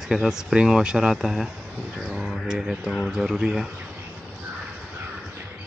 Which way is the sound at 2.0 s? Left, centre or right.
Centre.